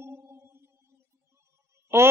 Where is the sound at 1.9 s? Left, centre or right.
Right.